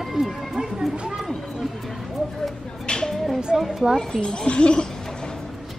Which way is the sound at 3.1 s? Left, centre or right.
Centre.